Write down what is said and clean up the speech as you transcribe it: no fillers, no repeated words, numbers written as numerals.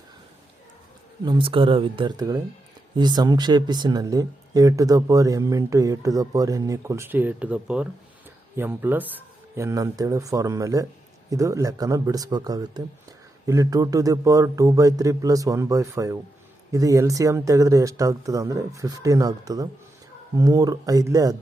ನಮಸ್ಕಾರ ವಿದ್ಯಾರ್ಥಿಗಳೇ, ಈ ಸಂಕ್ಷೇಪಿಸಿನಲ್ಲಿ a to the power m into a to the power n equals to a to the power m plus n ಅಂತೇಳಿ form ಮೇಲೆ ಇದು ಲೆಕ್ಕನ ಬಿಡಿಸ್ಬೇಕಾಗುತ್ತೆ. ಇಲ್ಲಿ two to the power 2 by 3 plus 1 by 5, ಇದು LCM ತೆಗೆದ್ರೆ ಎಷ್ಟಾಗ್ತದೆ ಅಂದರೆ 15 ಆಗ್ತದೆ. ಮೂರು ಐದಲೇ.